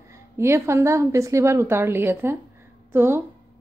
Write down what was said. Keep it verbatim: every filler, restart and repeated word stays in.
ये फंदा हम पिछली बार उतार लिए थे, तो।